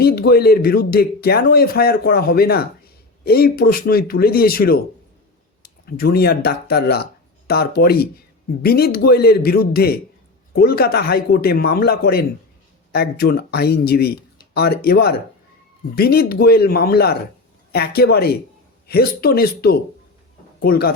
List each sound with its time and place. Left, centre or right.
0.0 s a man's voice: left
5.8 s a man's voice: left